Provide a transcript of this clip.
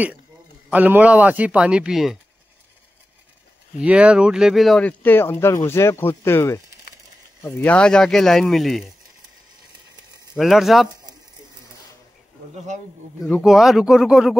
अल्मोड़ा वासी पानी पिए। ये है रोड लेवल और इतने अंदर घुसे हैं खोदते हुए, अब यहाँ जाके लाइन मिली है। वेल्डर साहब रुको, हाँ रुको रुको रुको।